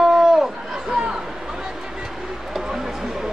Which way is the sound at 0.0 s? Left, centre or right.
Centre.